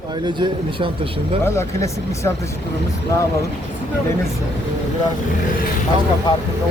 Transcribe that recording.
Ailece Nişantaşı'nda. Valla klasik Nişantaşı turumuz. Ne yapalım? Deniz biraz başka farkında.